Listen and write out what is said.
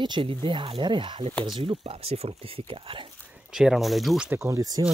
Invece l'ideale reale per svilupparsi e fruttificare. C'erano le giuste condizioni.